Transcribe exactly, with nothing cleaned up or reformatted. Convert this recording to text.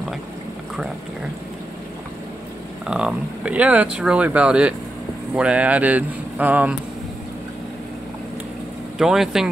My, my crap there. Um, but yeah, that's really about it, what I added. Um, the only thing